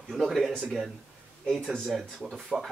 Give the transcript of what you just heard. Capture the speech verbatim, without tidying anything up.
You're not gonna get this again. A to Z. What the fuck?